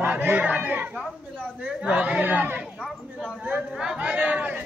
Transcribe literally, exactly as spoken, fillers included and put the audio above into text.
श्याम मिला दे, राधे राधे। श्याम मिला दे।